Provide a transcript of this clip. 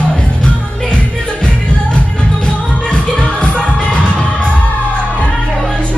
All I needed is a baby love and like a warm biscuit on a Sunday. I got what you.